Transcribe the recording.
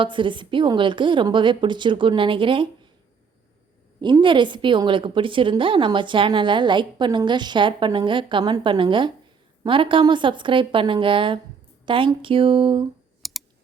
Box recipe உங்களுக்கு ரொம்பவே பிடிச்சிருக்குன்னு நினைக்கிறேன். இந்த ரெசிபி உங்களுக்கு பிடிச்சிருந்தா நம்ம சேனலை லைக் பண்ணுங்கள், ஷேர் பண்ணுங்கள், கமெண்ட் பண்ணுங்கள், மறக்காமல் சப்ஸ்கிரைப் பண்ணுங்கள். Thank you.